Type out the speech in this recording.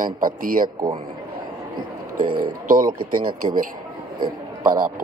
Empatía con todo lo que tenga que ver para